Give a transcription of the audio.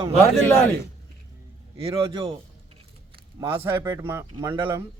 ఈరోజు మాసాయిపేట మండలం.